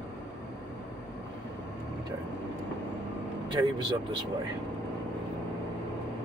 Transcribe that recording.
Okay. Cave is up this way.